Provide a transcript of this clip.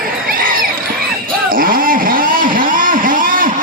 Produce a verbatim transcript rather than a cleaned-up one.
ఆహాహాహా.